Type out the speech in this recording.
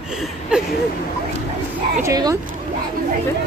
Which way you going?